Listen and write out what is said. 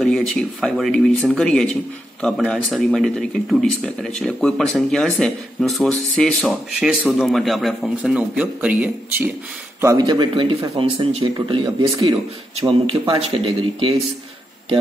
કરીએ છીએ, 5 વડે ડિવિઝન કરીએ છીએ, તો આપણને આન્સર રિમાઇન્ડર તરીકે 2 ડિસ્પ્લે કરે છે. એટલે કોઈ પણ સંખ્યા હશે એનો શેષ શોધવા માટે આપણે આ ફંક્શનનો ઉપયોગ કરીએ છીએ. તો આવી રીતે આપણે 25 ફંક્શન છે ટોટલી અભ્યાસ કર્યો, જેમાં મુખ્ય પાંચ કેટેગરી ટેક્સ્ટ.